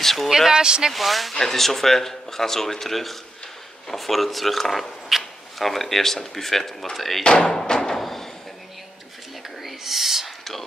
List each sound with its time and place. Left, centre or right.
0.0 s speech: centre
0.5 s speech: centre
0.9 s speech: centre
7.2 s a sound: centre
8.0 s a sound: centre
9.6 s whispering: centre